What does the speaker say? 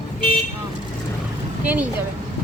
কে নিয়ে যাবে?